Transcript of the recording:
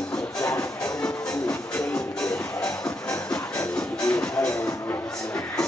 But John Kelly, who is the baby.